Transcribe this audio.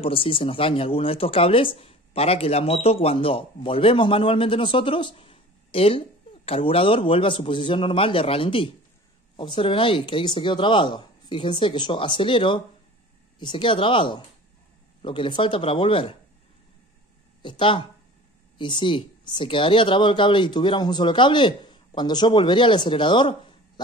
Por si se nos daña alguno de estos cables, para que la moto, cuando volvemos manualmente nosotros, el carburador vuelva a su posición normal de ralentí. Observen ahí, que ahí se quedó trabado. Fíjense que yo acelero y se queda trabado. Lo que le falta para volver. ¿Está? Y si se quedaría trabado el cable y tuviéramos un solo cable, cuando yo volvería al acelerador, la